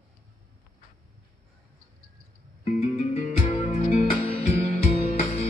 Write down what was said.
(no speech)